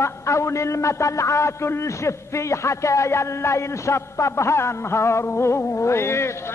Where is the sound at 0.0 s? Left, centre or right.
Left.